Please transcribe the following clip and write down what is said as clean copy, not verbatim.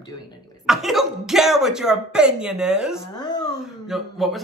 Doing it anyways. I don't care what your opinion is. Oh. No, what was